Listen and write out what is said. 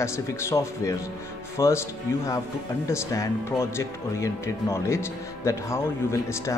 Specific softwares. First, you have to understand project-oriented knowledge, that how you will establish.